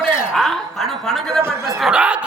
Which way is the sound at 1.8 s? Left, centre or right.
Centre.